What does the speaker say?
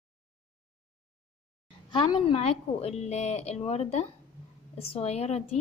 هعمل معاكم الوردة الصغيرة دي.